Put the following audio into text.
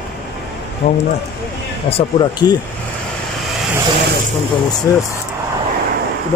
Vamos, né? Passar por aqui. Vou estar mostrando para vocês.